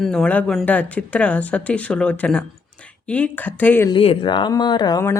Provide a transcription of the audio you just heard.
ಒಳಗೊಂಡ ಚಿತ್ರ ಸತಿ ಸುಲೋಚನ. ಈ ಕಥೆಯಲ್ಲಿ ರಾಮ ರಾವಣ.